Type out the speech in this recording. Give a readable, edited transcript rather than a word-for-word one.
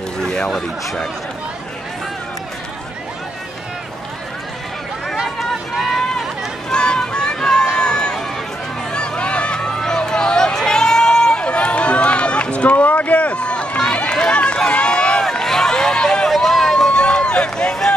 Reality check. Let's go, August!